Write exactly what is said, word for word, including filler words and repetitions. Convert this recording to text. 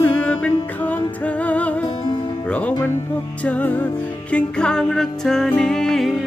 พื่อเป็นของเธอ รอวันพบเจอเคียงข้างรักเธอนี้